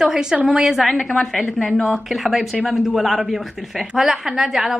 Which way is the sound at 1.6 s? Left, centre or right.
Centre.